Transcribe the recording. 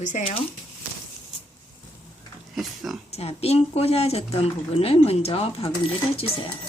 보세요. 됐어. 자, 삥 꽂아졌던 부분을 먼저 박음질 해주세요.